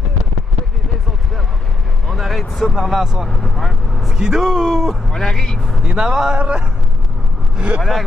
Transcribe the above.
Check les trains sont ouvertes. On arrête ici normalement ce soir. Ouais. Skidoo! On arrive. Il est 9h! On arrive.